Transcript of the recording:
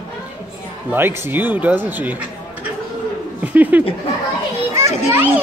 Likes you, doesn't she?